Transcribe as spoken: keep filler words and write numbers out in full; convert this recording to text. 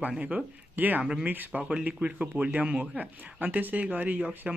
भनेको यही हाम्रो मिक्स भएको लिक्विडको भोल्युम हो क्या। अनि त्यसै गरी यक्सएम।